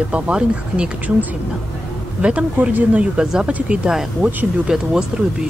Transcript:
Поваренных книг Чунцина. В этом городе на юго-западе Китая очень любят острую пищу.